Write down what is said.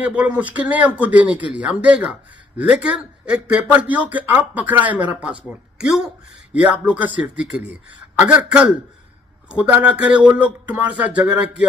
बोलो मुश्किल नहीं हमको देने के लिए, हम देगा, लेकिन एक पेपर दियो कि आप पकड़ा है मेरा पासपोर्ट। क्यों? ये आप लोग का सेफ्टी के लिए। अगर कल खुदा ना करे वो लोग तुम्हारे साथ झगड़ा किया।